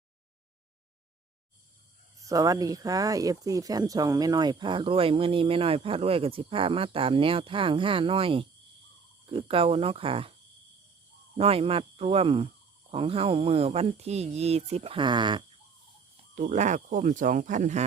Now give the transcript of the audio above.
สวัสดีค่ะ FC แฟนช่องแม่น้อยพารวยเมื่อนี้แม่น้อยพารวยกับสิพามาตามแนวทางฮานอย คือเก่าเนาะค่ะ น้อยมัดรวมของเฮ้ามือวันที่25 ตุลาคม